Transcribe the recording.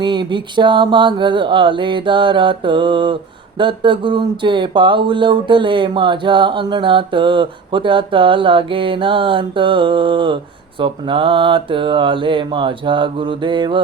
भिक्षा मागत आले दारात, दत्तगुरूंचे पाऊल उठले माझ्या अंगणात, होत्याचा लागे अंत. स्वप्नात आले माझ्या गुरुदेव.